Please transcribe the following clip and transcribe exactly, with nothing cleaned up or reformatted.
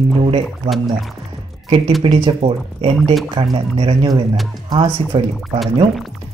ലൂടെ വന്ന് കെട്ടിപ്പിടിച്ചപ്പോൾ എന്റെ കണ്ണ് നിറഞ്ഞുവെന്ന് ആസിഫ് അലി പറഞ്ഞു.